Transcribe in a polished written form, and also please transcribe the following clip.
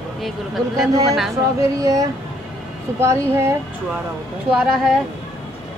ये गुलकंद है, स्ट्रॉबेरी है, सुपारी है, छुआरा है।